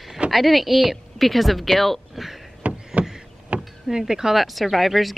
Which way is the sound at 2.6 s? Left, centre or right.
Right.